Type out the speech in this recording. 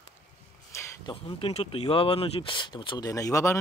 で、本当にちょっと岩場のでもそうだよな、岩場の。